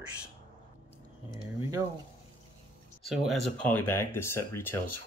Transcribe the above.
Here we go. So as a polybag, this set retails